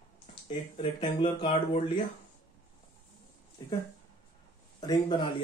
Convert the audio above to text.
एक rectangular cardboard लिया, ठीक है, रिंग बना लिया।